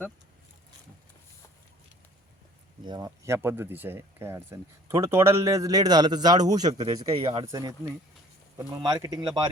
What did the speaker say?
ह्या पद्धतीचे आहे, काही अडचण नाही. थोडं तोडायला लेट झालं तर जाड होऊ शकतं, त्याची काही अडचण येत नाही, पण मग मार्केटिंगला बारीक.